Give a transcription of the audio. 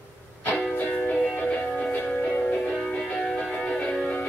(no speech)